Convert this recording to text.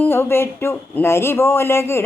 പെറ്റു നരി പോലെ.